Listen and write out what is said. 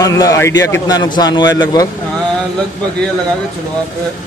Idea कितना नुकसान हुआ है लगभग? हाँ, लगभग ये लगा के चलो आप।